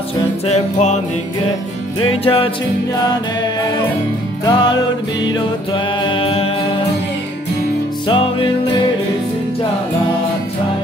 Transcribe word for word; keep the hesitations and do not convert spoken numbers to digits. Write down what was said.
ချတဲ့ဖွာနေခဲ့နေကြချင်းများနဲ့ဒါတို့တမီတို့တွေ ဆောင်ရင်လေးတွေစင်ကြလာ။